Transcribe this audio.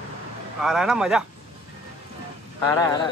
आ रहा है ना मजा? आ रहा है, आ रहा है।